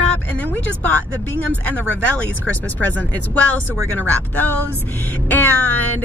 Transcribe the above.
And then we just bought the Binghams and the Ravelli's Christmas present as well, so we're gonna wrap those. And